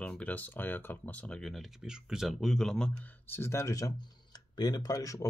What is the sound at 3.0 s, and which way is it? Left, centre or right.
Speech, left.